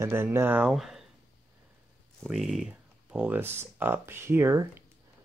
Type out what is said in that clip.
And then now we pull this up here.